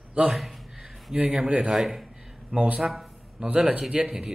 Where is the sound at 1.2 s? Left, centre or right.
Right.